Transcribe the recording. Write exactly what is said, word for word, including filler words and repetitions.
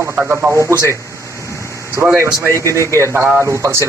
Matagal maubos eh. Sabagay, mas maigi-igi yan, nakalutang sila.